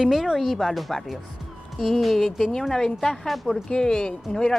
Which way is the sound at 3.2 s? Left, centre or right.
Centre.